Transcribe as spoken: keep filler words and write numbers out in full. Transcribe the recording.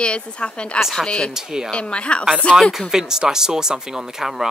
Years has happened actually happened here. In my house. And I'm convinced I saw something on the camera.